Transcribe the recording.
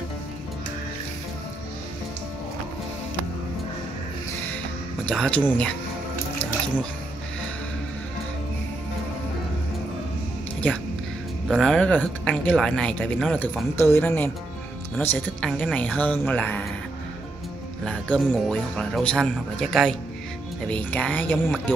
Mình cho hết xuống luôn nha, cho hết xuống luôn. Thấy chưa? Rồi nó rất là thích ăn cái loại này tại vì nó là thực phẩm tươi đó anh em. Nó sẽ thích ăn cái này hơn là cơm nguội hoặc là rau xanh hoặc là trái cây. Tại vì cá giống mặc dù.